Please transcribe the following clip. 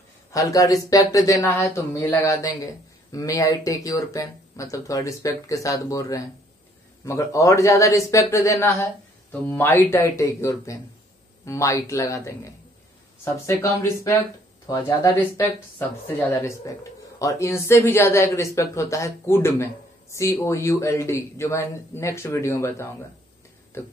हल्का रिस्पेक्ट देना है तो मे लगा देंगे, may I take your pen, मतलब थोड़ा रिस्पेक्ट के साथ बोल रहे हैं। मगर और ज्यादा रिस्पेक्ट देना है तो might I take your pen, might लगा देंगे। सबसे कम रिस्पेक्ट, थोड़ा ज्यादा रिस्पेक्ट, सबसे ज्यादा रिस्पेक्ट। और इनसे भी ज्यादा एक रिस्पेक्ट होता है कुड में, COULD, जो मैं नेक्स्ट वीडियो में बताऊंगा। तो।